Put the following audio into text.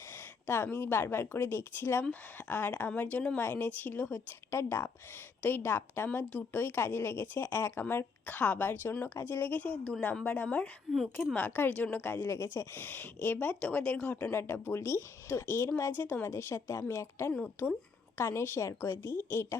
তো আমি বারবার করে দেখছিলাম। আর আমার জন্য মা এনেছিল হচ্ছে একটা ডাব। তো এই ডাবটা আমার দুটোই কাজে লেগেছে, এক আমার খাবার জন্য কাজে লেগেছে, দু নাম্বার আমার মুখে মাখার জন্য কাজে লেগেছে। এবার তোমাদের ঘটনাটা বলি। তো এর মাঝে তোমাদের সাথে আমি একটা নতুন কানের শেয়ার করে দিই। এটা।